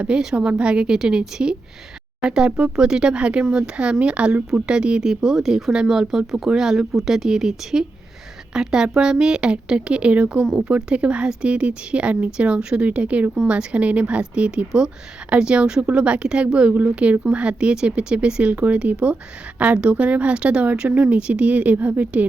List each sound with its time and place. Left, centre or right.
0.0 s speech: centre